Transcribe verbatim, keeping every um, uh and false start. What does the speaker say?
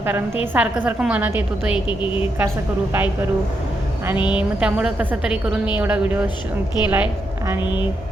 कारण ते सारखं सारखं मनात येत होतं, एक एक एक एक कसं करू, काय करू. आणि मग त्यामुळं कसं तरी करून मी एवढा व्हिडिओ केला आहे आणि.